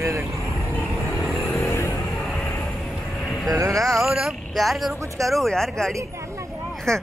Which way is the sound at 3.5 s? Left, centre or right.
Right.